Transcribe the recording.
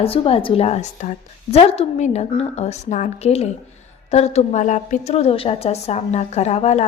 आजूबाजूला असतात. जर तुम्ही नग्न स्नान केले तर तुम्हाला पितृदोषाचा सामना करावा.